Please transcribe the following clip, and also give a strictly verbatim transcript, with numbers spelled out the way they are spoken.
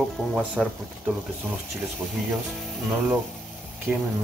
Pongo a asar poquito lo que son los chiles guajillos. No lo quemen.